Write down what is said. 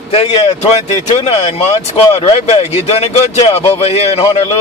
Take it 22-9, Mod Squad, right back. You're doing a good job over here in Honolulu.